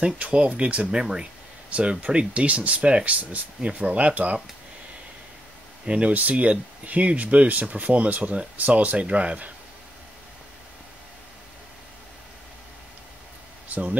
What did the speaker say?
think 12 gigs of memory. So pretty decent specs, you know, for a laptop. And it would see a huge boost in performance with a solid state drive. So in